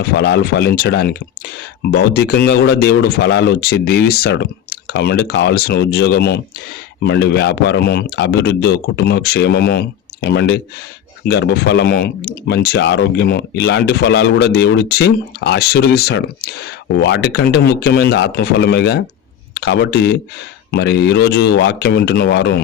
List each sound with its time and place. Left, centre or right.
0.0 s speech: left